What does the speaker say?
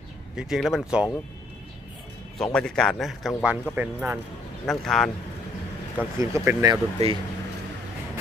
จริงๆแล้วมันสองบรรยากาศนะกลางวันก็เป็นนั่งทาน กลางคืนก็เป็นแนวดนตรี